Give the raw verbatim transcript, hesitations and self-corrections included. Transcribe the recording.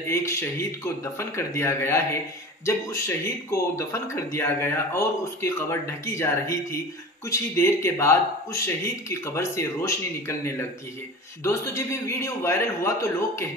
एक शहीद को दफन कर दिया गया है। जब उस शहीद को दफन कर दिया गया और उसकी कब्र ढकी जा रही थी, कुछ ही देर के बाद उस शहीद की कब्र से रोशनी निकलने लगती है। दोस्तों, जब ये वीडियो वायरल हुआ तो लोग कहने।